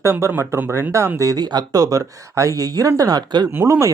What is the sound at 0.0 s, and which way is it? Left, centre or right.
Speech, right.